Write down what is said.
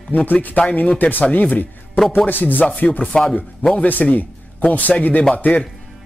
No Click Time e no Terça Livre, propor esse desafio para o Fábio. Vamos ver se ele consegue debater.